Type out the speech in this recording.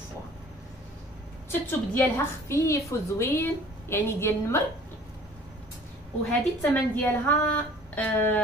التوب ديالها خفيف وزوين، يعني ديال النمر. وهذه الثمن ديالها.